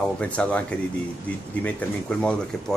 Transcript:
Avevo pensato anche di mettermi in quel modo perché poi.